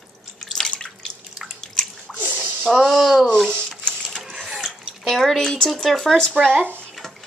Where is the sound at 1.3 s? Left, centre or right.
Centre.